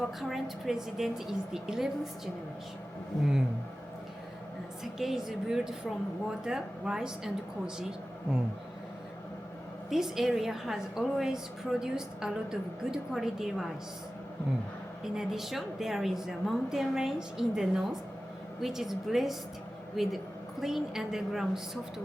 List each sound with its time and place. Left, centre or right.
0.0 s a woman's voice: centre
4.8 s a woman's voice: centre
9.9 s a woman's voice: centre
15.0 s a woman's voice: centre